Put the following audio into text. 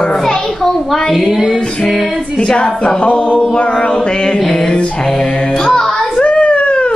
Say Hawaii. In his hands. He got the whole world in his hands. Pause. Woo!